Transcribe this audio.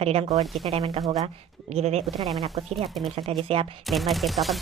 Redeem code जितने diamond का होगा गिव अवे उतना डायमंड आपको सीधे आपको मिल सकता है, जिससे आप membership top up.